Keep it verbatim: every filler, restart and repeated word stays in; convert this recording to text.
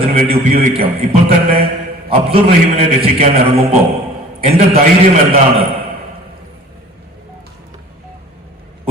അതിനുവേണ്ടി ഉപയോഗിക്കാം. ഇപ്പോൾ തന്നെ അബ്ദുൾ റഹീമിനെ രക്ഷിക്കാൻ ഇറങ്ങുമ്പോൾ എന്റെ ധൈര്യം എന്താണ്?